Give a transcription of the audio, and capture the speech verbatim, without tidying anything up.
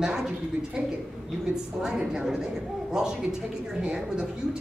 Magic, you could take it, you could slide it down to there. Or else you could take it in your hand with a few.